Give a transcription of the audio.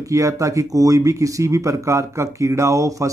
किया ताकि कोई भी किसी भी प्रकार का कीड़ा हो।